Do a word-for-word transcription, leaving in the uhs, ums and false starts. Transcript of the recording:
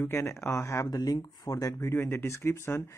You can uh, have the link for that video in the description.